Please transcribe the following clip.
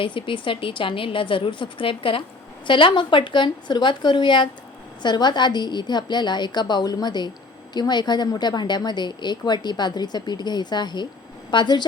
रेसिपीसाठी चॅनेलला जरूर सबस्क्राईब करा. चला मग पटकन सुरुवात करूयात. सर्वात आधी इथे आपल्याला एका बाउलमध्ये किंवा एखाद्या मोठ्या भांड्यामध्ये एक वाटी बाजरीचं पीठ घ्यायचं आहे. बाजरीच्या